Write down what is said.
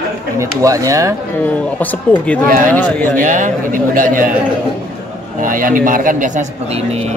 Ini tuanya. Oh, apa sepuh gitu ya? Ini sepuhnya, ini mudanya. Nah, yang dimaharkan biasanya seperti ini.